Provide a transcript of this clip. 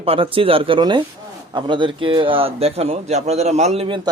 পাঠাচ্ছি, যার কারণে আপনাদেরকে দেখানো যে আপনারা যারা মাল নেবেন।